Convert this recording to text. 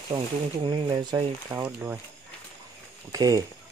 สองถุง ถุงหนึ่งเลยใส่ข้าวด้วย โอเค